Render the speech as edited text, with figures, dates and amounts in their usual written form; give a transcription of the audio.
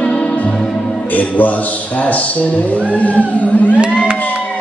It was fascination.